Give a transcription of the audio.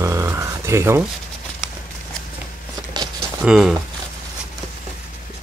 대형.